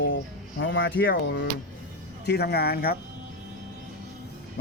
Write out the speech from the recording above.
เขามาเที่ยว ที่ทำงานครับ